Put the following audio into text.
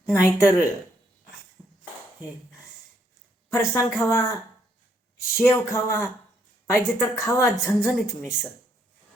नाहीतर हे फरसाण खावा, शेव खावा, पाहिजे तर खावा झणझणीत मिसळ.